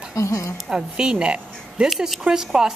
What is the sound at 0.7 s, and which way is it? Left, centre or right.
Speech, centre.